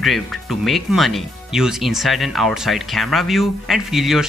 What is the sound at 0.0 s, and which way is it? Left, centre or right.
Speech, centre.